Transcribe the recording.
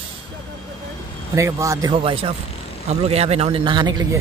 होने के बाद देखो भाई साहब, हम लोग यहाँ पे नहाने के लिए।